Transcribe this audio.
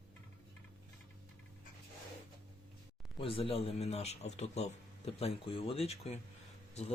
Ось заляли ми наш автоклав тепленькою водичкою.